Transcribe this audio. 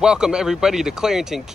Welcome everybody to Clarington.